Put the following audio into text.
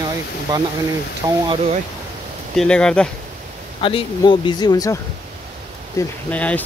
है, बनाउने ठाउँहरू है। त्यसले गर्दा अलि म बिजी हुन्छ। त्यसले।